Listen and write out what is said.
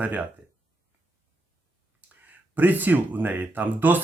Снаряди. Приціл у неї там досить.